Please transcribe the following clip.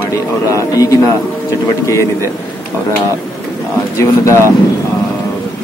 ಮಾಡಿ ಅವರ ಈಗಿನ ಚಟುವಟಿಕೆ ಏನಿದೆ, ಅವರ ಜೀವನದ.